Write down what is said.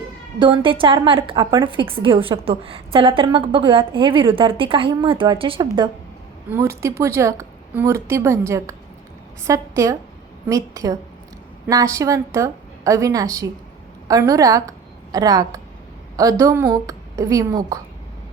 2 ते 4 मार्क आपण फिक्स घेऊ शकतो. चला तर मग बघूयात हे विरुद्धार्थी काही महत्त्वाचे शब्द. मूर्तिपूजक, मूर्तिभंजक, सत्य, मिथ्य, नाशिवंत, अविनाशी, अनुराग, राग, अधोमुख, विमुख.